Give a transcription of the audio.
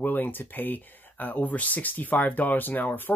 Willing to pay over $65 an hour for.